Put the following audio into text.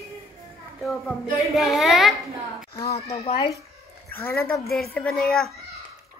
तो अब मिलते हैं। हाँ तो गाइस खाना तो अब देर से बनेगा।